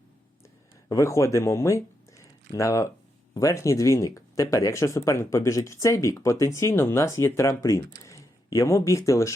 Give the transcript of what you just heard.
Виходимо ми на верхній двійник. Тепер, якщо суперник побіжить в цей бік, потенційно в нас є трамплін. Йому бігти лише.